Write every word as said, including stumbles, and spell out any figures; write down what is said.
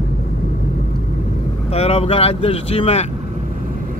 طيرة بقر عندها اجتماع.